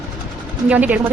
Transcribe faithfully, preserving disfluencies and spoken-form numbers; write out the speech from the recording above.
இங்கே வந்து இப்படி எடுக்கும்போது.